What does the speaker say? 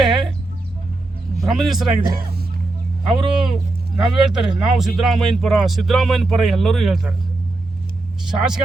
ಬ್ರಹ್ಮನಿಷ್ಠರಾಗಿದೆ ಅವರು. ನಾವು ಹೇಳ್ತಾರೆ, ನಾವು ಸಿದ್ದರಾಮಯ್ಯನ ಪರ, ಸಿದ್ದರಾಮಯ್ಯನ ಪರ ಎಲ್ಲರೂ ಹೇಳ್ತಾರೆ. ಶಾಸಕ.